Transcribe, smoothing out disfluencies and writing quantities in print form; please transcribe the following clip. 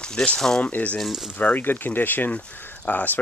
This home is in very good condition, especially.